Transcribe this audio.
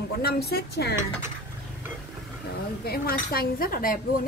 Có 5 set trà. Đó, vẽ hoa xanh rất là đẹp luôn.